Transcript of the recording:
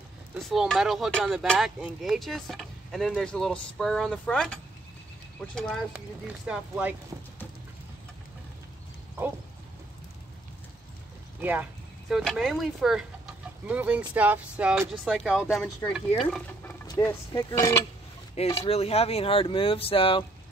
This little metal hook on the back engages, and then there's a little spur on the front, which allows you to do stuff like, oh, yeah. So it's mainly for moving stuff. So just like I'll demonstrate here, this hickory is really heavy and hard to move, so